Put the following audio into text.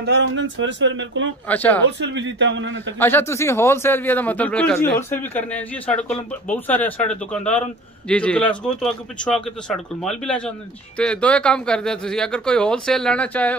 दुकानदार आਉਂਦੇ ਨੇ ਸਵੇਰੇ ਸਵੇਰੇ ਮੇਰੇ ਕੋਲੋਂ। ਹੋਲਸੇਲ ਵੀ ਦਿੱਤਾ ਉਹਨਾਂ ਨੇ ਤਕਰੀਬਨ। ਅੱਛਾ, ਤੁਸੀਂ ਹੋਲਸੇਲ ਵੀ ਇਹਦਾ ਮਤਲਬ ਕਰਦੇ? ਬਿਲਕੁਲ ਜੀ, ਹੋਲਸੇਲ ਵੀ ਕਰਨੇ ਆ ਜੀ। ਸਾਡੇ ਕੋਲ ਬਹੁਤ ਸਾਰੇ ਸਾਡੇ ਦੁਕਾਨਦਾਰ ਹਨ ਜੋ ਗਲਾਸਗੋ ਤੋਂ ਅੱਗੇ ਪਿੱਛੋਂ ਆ ਕੇ ਤੇ ਸਾਡੇ ਕੋਲ ਮਾਲ ਵੀ ਲੈ ਜਾਂਦੇ ਨੇ ਜੀ। ਤੇ ਦੋਏ ਕੰਮ ਕਰਦੇ ਹੋ ਤੁਸੀਂ। ਅਗਰ ਕੋਈ ਹੋਲਸੇਲ ਲੈਣਾ ਚਾਹੇ।